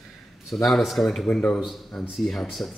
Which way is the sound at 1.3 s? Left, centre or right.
Left.